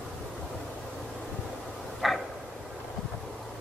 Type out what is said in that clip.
(no speech)